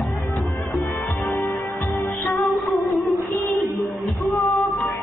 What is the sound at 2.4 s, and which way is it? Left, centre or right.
Music, centre.